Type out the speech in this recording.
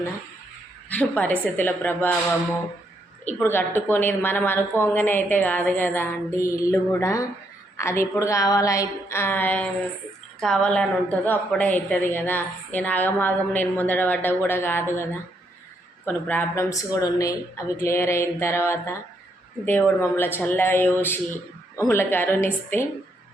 పరిస్థితుల ప్రభావము ఇప్పుడు కట్టుకునేది మనం అనుకోగానే అయితే కాదు కదా అండి. ఇల్లు కూడా అది ఎప్పుడు కావాలని ఉంటుందో అప్పుడే అవుతుంది కదా. నేను ఆగమాగం నేను ముందర పడ్డా కూడా కాదు కదా. కొన్ని ప్రాబ్లమ్స్ కూడా ఉన్నాయి. అవి క్లియర్ అయిన తర్వాత దేవుడు మమ్మల్ని చల్లగా చూసి మమ్మల్ని కరుణిస్తే.